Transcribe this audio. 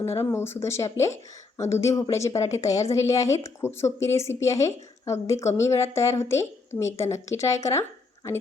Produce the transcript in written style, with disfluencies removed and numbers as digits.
नरम मऊसूद असे आपले दुधी भोपळ्याचे पराठे तयार झालेले आहेत. खूप सोपी रेसिपी आहे, अगदी कमी वेळात तयार होते. तुम्ही एकदा नक्की ट्राय करा. आणि